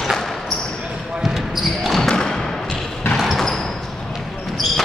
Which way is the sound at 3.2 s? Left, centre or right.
Centre.